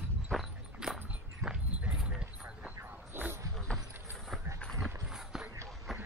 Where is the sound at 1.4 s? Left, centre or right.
Centre.